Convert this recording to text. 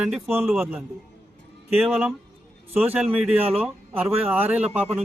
ఫోన్లు వదలండి. కేవలం సోషల్ మీడియాలో 66 ఏళ్ల పాపను.